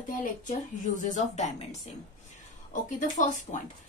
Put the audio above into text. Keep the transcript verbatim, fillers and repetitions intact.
Lecture uses of diamond से। Okay, the first point.